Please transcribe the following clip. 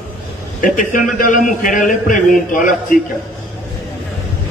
Especialmente a las mujeres les pregunto, a las chicas.